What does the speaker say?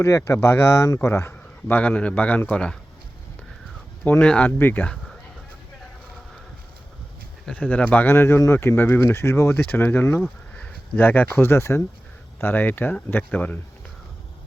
একটা বাগান করা, বাগান করা 7.75 বিঘা। আচ্ছা, যারা বাগানের জন্য কিংবা বিভিন্ন শিল্প প্রতিষ্ঠানের জন্য জায়গা খুঁজতেছেন তারা এটা দেখতে পারেন।